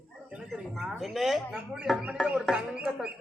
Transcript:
என்ன தெரியுமா? என்ன? நம்முடைய அரண்மனையில ஒரு தங்க தட்டு.